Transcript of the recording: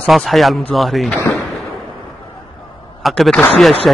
رصاص حي على المتظاهرين عقب تشييع.